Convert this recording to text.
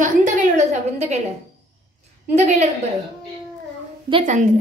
இந்த கையில் உள்ள சாப்பிடு. இந்த கையில் இருக்கு பாரு. இதை தந்துரு.